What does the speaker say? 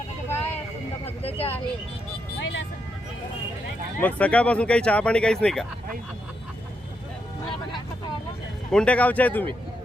मग सकाळपासून काही चहा पाणी काहीच नाही का? कोणत्या गावचे आहे तुम्ही?